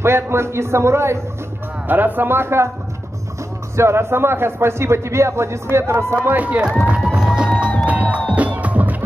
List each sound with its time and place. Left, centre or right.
0.0 s a man's voice: right
1.9 s speech: right
3.7 s a man's voice: right
6.2 s speech: right
7.1 s music: centre